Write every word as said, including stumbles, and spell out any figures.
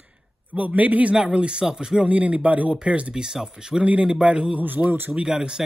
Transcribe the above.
Well, maybe he's not really selfish. We don't need anybody who appears to be selfish. We don't need anybody who, whose loyalty we got to